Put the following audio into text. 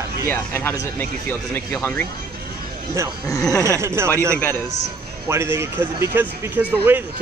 Yeah, and how does it make you feel? Does it make you feel hungry? No. No. Why do you think that is? Why do you think it? Because the way that.